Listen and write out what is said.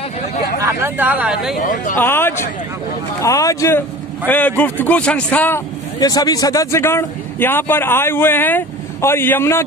आनंद आ रहा है नहीं? आज गुफ्तगू संस्था के सभी सदस्यगण यहाँ पर आए हुए हैं और यमुना।